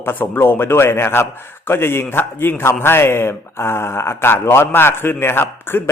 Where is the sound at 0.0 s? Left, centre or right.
Left.